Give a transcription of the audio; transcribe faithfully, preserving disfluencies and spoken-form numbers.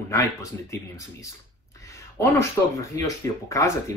U najpozitivnijem smislu. Ono što bih još htio pokazati.